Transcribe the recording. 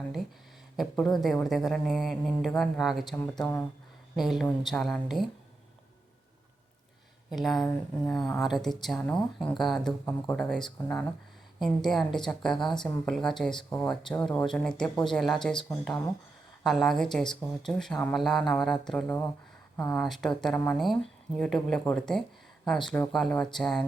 ఎప్పుడూ దేవుడి దగ్గర నిండుగా రాగి చెంబుతో నీళ్ళు ఉంచాలండి. ఇలా ఆరతిచ్చాను, ఇంకా ధూపం కూడా వేసుకున్నాను. ఇంతే అండి, చక్కగా సింపుల్గా చేసుకోవచ్చు. రోజు నిత్య పూజ ఎలా చేసుకుంటామో అలాగే చేసుకోవచ్చు. శ్యామల నవరాత్రులు అష్టోత్తరం అని యూట్యూబ్లో కొడితే శ్లోకాలు వచ్చాయండి.